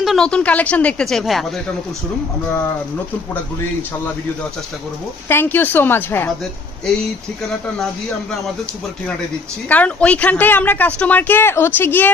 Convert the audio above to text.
কিন্তু নতুন কালেকশন দেখতে চাই ভাইয়া। আমাদের এটা নতুন শোরুম, আমরা নতুন প্রোডাক্টগুলি ইনশাআল্লাহ ভিডিও দেওয়ার চেষ্টা করব। Thank you so much ভাইয়া। আমাদের এই ঠিকানাটা না দিয়ে আমরা আমাদের সুপার ঠিকানাটা দিচ্ছি, কারণ ওইখানটাই আমরা কাস্টমারকে হচ্ছে গিয়ে।